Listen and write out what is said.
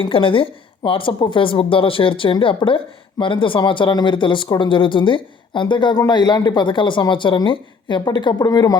Link అనేది WhatsApp, Facebook ద్వారా share చేయండి. అప్పుడే మరింత సమాచారాన్ని మీరు తెలుసుకోవడం జరుగుతుంది. అంతేకాకుండా ఇలాంటి పథకాల సమాచారాన్ని ఎప్పటికప్పుడు మీరు.